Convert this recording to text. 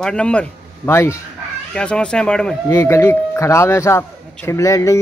Ward number 22। क्या समस्या है वार्ड में? ये गली खराब है साहब, सिमलेट नहीं।